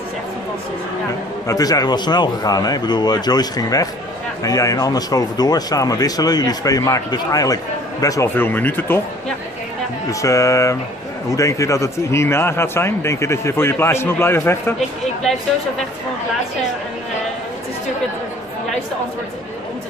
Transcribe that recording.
Het is echt fantastisch. Ja. Nou, het is eigenlijk wel snel gegaan, hè? Ik bedoel, Joyce ging weg en jij en Anne schoven door, samen wisselen. Jullie spelen maken dus eigenlijk best wel veel minuten, toch? Ja. Dus hoe denk je dat het hierna gaat zijn? Denk je dat je voor je plaatsje moet blijven vechten? Ik blijf sowieso vechten voor mijn plaatsje. En het is natuurlijk het juiste antwoord om te